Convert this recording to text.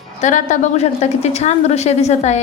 तर आता बघू शकता किती छान दृश्य दिसत आहे.